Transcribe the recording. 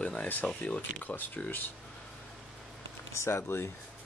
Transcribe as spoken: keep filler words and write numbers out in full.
Really nice, healthy looking clusters. Sadly,